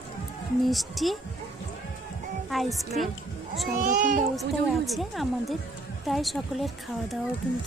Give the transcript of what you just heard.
মিষ্টি, আইসক্রিম সব রকম ব্যবস্থাই আছে। আমাদের প্রায় সকলের খাওয়া দাওয়াও কিন্তু।